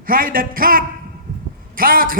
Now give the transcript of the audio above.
ให้เด็ดขาด ถ้า